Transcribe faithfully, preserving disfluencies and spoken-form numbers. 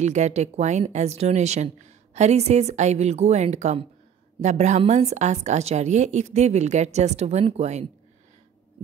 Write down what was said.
Get a coin as donation. Hari says, I will go and come. The Brahmans ask Acharya if they will get just one coin.